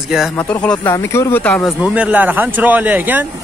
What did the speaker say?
Motor holatlarini ko'rib o'tamiz. Nomerlari ham chiroyli ekan.